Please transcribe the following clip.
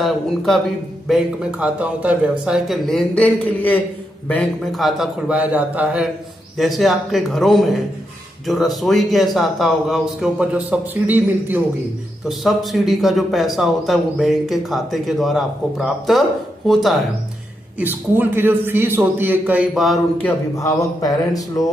है, उनका भी बैंक में खाता होता है। व्यवसाय के लेन देन के लिए बैंक में खाता खुलवाया जाता है। जैसे आपके घरों में जो रसोई गैस आता होगा उसके ऊपर जो सब्सिडी मिलती होगी, तो सब्सिडी का जो पैसा होता है वो बैंक के खाते के द्वारा आपको प्राप्त होता है। स्कूल की जो फीस होती है, कई बार उनके अभिभावक पेरेंट्स लोग।